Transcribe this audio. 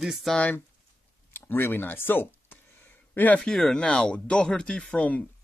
This time, really nice. So, we have here now Doherty from